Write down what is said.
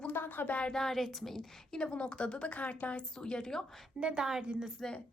Bundan haberdar etmeyin. Yine bu noktada da kartlar sizi uyarıyor. Ne derdinizi